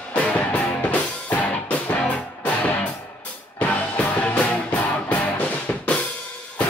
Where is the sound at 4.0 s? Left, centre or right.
Left.